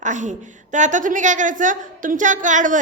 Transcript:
आहे. तर आता तुम्ही काय करायचं, तुमच्या कार्डवर.